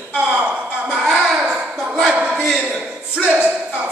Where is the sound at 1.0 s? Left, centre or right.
Centre.